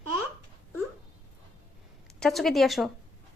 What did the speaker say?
চাচুকে দিয়ে আসো।